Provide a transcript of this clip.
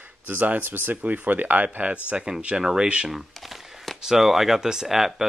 Designed specifically for the iPad second generation. So I got this at Best